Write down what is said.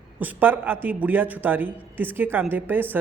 उस पर आती बुढ़िया छुतारी, तिसके कांधे पे सर।